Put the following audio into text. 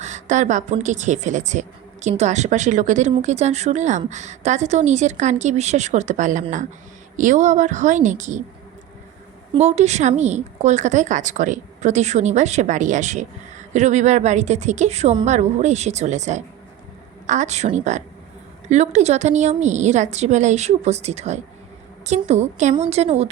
তার বাপুনকে খেয়ে ফেলেছে। কিন্তু আশেপাশের লোকেদের মুখে যা শুনলাম তাতে তো নিজের কানকে বিশ্বাস করতে পারলাম না। এও আবার হয় নাকি? বউটির স্বামী কলকাতায় কাজ করে। প্রতি শনিবার সে বাড়ি আসে। রবিবার বাড়িতে থেকে সোমবার ভোরে এসে চলে যায়। আজ শনিবার। লোকটি যথানিয়মেই রাত্রিবেলা এসে উপস্থিত হয়, কিন্তু কেমন যেন।